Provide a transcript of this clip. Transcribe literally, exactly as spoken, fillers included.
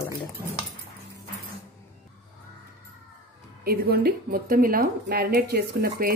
ఇదిగోండి, మొత్తం ఇలా మ్యారినేట్ చేసుకున్న పేస్ట్.